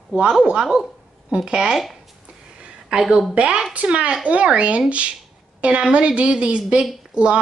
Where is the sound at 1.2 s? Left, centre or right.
Centre.